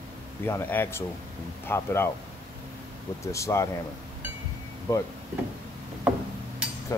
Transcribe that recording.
Behind the axle, you pop it out with this slide hammer. But cut.